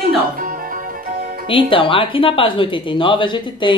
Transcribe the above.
Então, aqui na página 89, a gente tem